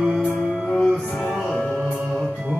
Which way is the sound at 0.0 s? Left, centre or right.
Right.